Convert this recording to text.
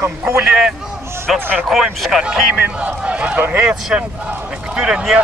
Këmbgulje do të kërkojmë shkarkimin dhe dorëheqjen e këtyre njerëzve.